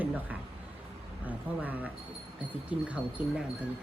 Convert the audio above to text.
นดอกค่ะ เพราะว่าก็สิกินข้าวกินน้ำก็สิ